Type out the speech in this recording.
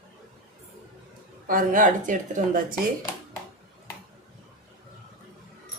பாருங்கள், அடித்து எடுத்துகிட்டு வந்தாச்சு.